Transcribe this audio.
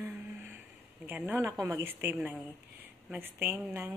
Ganon ako mag-steam ng